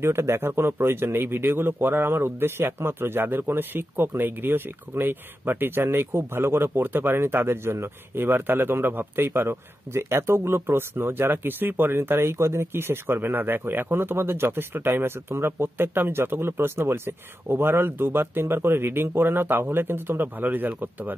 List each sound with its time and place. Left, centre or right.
0.0 s a man's voice: right